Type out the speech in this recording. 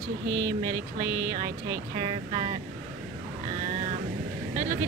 To him medically, I take care of that. But look, it